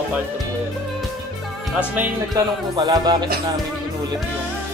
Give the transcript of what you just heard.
Part 2 po yan. Tapos may nagtanong po pala bakit namin inulit yung